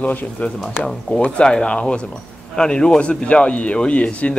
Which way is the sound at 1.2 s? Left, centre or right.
Centre.